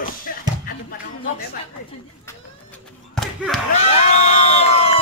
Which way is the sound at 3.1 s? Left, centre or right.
Centre.